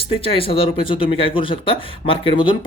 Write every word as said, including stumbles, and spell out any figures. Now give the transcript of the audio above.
ते चाळीस हजार रुपयाचं तुम्ही काय करू शकता मार्केटमधून.